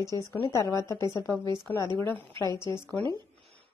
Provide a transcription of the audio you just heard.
చేసుకొని తర్వాత పెసరపప్పు వేసుకొని అది కూడా ఫ్రై చేసుకొని.